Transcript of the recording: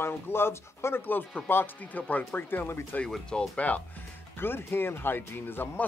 Vinyl gloves, 100 gloves per box, detailed product breakdown. Let me tell you what it's all about. Good hand hygiene is a must.